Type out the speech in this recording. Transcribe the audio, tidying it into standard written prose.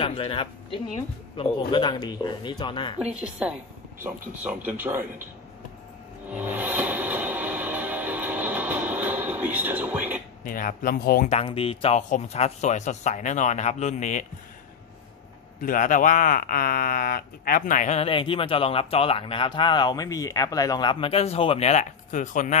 จำเลยนะครับ Didn't you? ลำโพงก็ดังดีนี่จอหน้า What did you just say? Something, something trident. The beast has awakened. นี่นะครับลำโพงดังดีจอคมชัดสวยสดใสแน่นอนนะครับ รุ่นนี้ เหลือแต่ว่าแอปไหนเท่านั้นเองที่มันจะรองรับจอหลังนะครับ ถ้าเราไม่มีแอปอะไรรองรับ มันก็จะโชว์แบบนี้แหละ คือคนหน้า